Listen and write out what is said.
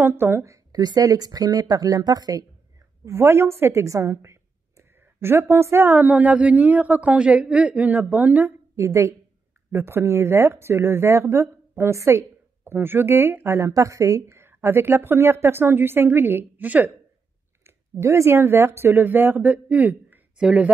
Longtemps que celle exprimée par l'imparfait. Voyons cet exemple. Je pensais à mon avenir quand j'ai eu une bonne idée. Le premier verbe, c'est le verbe penser, conjugué à l'imparfait avec la première personne du singulier, je. Deuxième verbe, c'est le verbe eu. C'est le